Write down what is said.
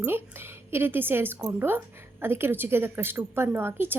ಈ ರೀತಿ ಸೇರಿಸ್ಕೊಂಡು ಅದಕ್ಕೆ ರುಚಿಗೆ ತಕ್ಕಷ್ಟು ಉಪ್ಪನ್ನು ಹಾಕಿ.